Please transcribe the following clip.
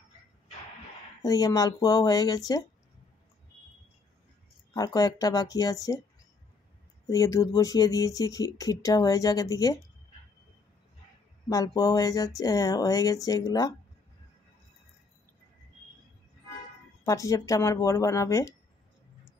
এদিকে মালপোয়াও হয়ে গেছে, আর কয়েকটা বাকি আছে। এদিকে দুধ বসিয়ে দিয়েছি, ক্ষীরটা হয়ে যাক। এদিকে মালপোয়া হয়ে যাচ্ছে, হয়ে গেছে এগুলা। পাটিসাপটা আমার বর বানাবে।